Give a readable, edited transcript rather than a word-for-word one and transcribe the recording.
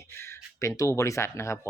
เป็นตู้บริษัทนะครับ